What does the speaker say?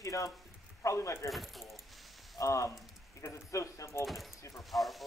Tcpdump, probably my favorite tool, because it's so simple but it's super powerful.